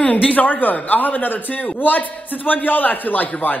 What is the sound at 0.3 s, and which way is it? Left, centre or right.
A man's voice, left.